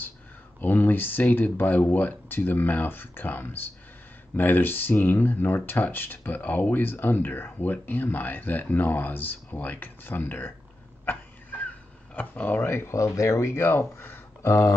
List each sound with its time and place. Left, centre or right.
0.6 s speech: left
12.2 s speech: left
12.6 s speech: left
12.9 s speech: left